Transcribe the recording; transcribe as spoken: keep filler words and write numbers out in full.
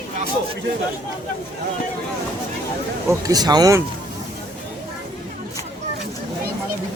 ও কি সাউন্ড!